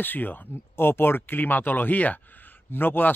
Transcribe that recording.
O por climatología no pueda.